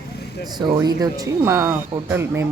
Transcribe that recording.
So ఇది వచ్చి మా హోటల్ మేము.